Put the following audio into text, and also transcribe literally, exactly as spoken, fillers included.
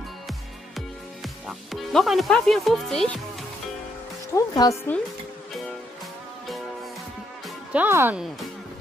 Ja. Noch eine Paar vierundfünfzig. Stromkasten. Dann.